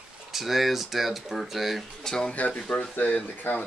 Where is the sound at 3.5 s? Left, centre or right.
Left.